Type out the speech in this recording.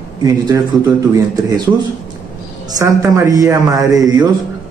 y bendito es el fruto de tu vientre Jesús. Santa María, Madre de Dios,